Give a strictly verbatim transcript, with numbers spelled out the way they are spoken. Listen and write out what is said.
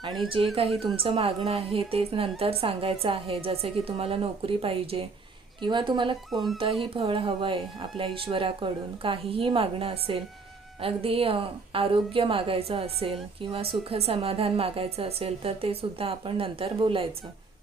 आणि जे काही तुमचं मागणं आहे ते नंतर सांगायचं आहे. जसं की तुम्हाला नोकरी पाहिजे किंवा तुम्हाला कोणतंही फळ हवं आहे आपल्या ईश्वराकडून, काहीही मागणं असेल, अगदी आरोग्य मागायचं असेल किंवा सुख समाधान मागायचं असेल तर ते सुद्धा आपण नंतर बोलायचं.